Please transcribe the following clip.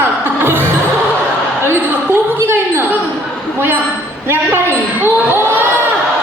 여기 누가 꼬부기가 있나? 뭐야? 양파리. 오!